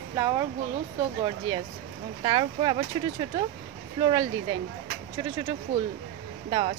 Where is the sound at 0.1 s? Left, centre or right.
Centre.